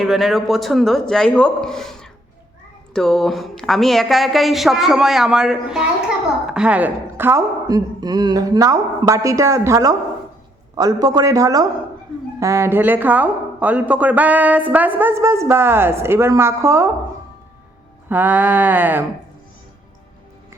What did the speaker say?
নির্বাণেরও পছন্দ। যাই হোক, তো আমি একা একাই সব সময় আমার। হ্যাঁ খাও, নাও বাটিটা ঢালো, অল্প করে ঢালো, হ্যাঁ ঢেলে খাও অল্প করে, বাস বাস বাস বাস বাস। এবার মাখো। হ্যাঁ।